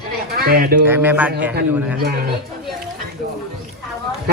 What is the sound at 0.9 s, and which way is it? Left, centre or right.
Speech, centre.